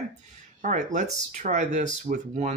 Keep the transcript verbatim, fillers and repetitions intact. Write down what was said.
All right, let's try this with one.